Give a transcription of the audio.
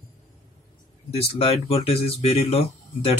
This light voltage is very low, that's